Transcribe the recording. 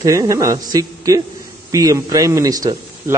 थे, है ना, सिख के PM, prime minister.